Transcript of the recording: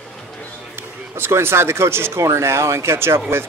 Let's go inside the coach's corner now and catch up with